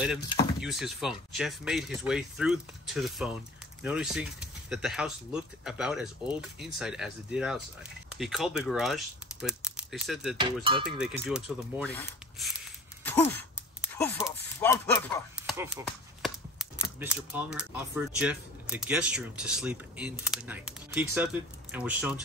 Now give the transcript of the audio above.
Let him use his phone. Jeff made his way through to the phone, noticing that the house looked about as old inside as it did outside. He called the garage, but they said that there was nothing they can do until the morning. Mr. Palmer offered Jeff the guest room to sleep in for the night. He accepted and was shown to